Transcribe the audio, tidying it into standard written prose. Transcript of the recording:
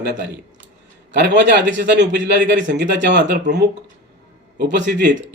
करण्यात आली. कार्यक्रमाच्या अध्यक्षस्थानी उपजिल्हाधिकारी संगीता चव्हाण तर प्रमुख उपस्थितीत.